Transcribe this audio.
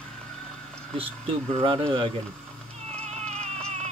These two brother again.